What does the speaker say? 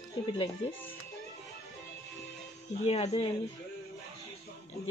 Keep it like this. The other end.